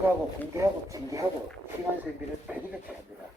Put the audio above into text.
하고 붕괴하고 징계하고 심한 쇠비를 배기를 취합니다.